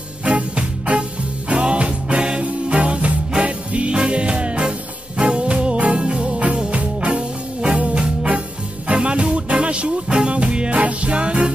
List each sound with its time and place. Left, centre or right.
0.2 s music: right